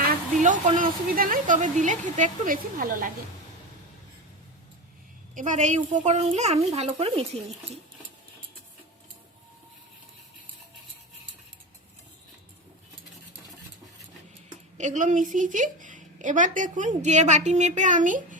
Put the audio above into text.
দিলেও কোনো অসুবিধা নয়, তবে দিলে খেতে একটু বেশি ভালো লাগে। এবার এই উপকরণগুলো আমি ভালো করে মিশিয়ে নিচ্ছি। এগুলো মিশিয়েছি। এবার দেখুন, যে বাটি মেপে আমি